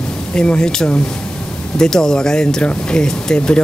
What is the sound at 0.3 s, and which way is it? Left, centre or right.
Speech, centre.